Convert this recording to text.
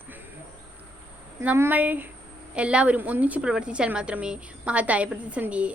നമ്മൾ എല്ലാവരും ഒന്നിച്ചു പ്രവർത്തിച്ചാൽ മാത്രമേ മഹത്തായ പ്രതിസന്ധിയെ